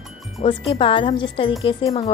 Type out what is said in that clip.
उसके बाद हम जिस तरीके से।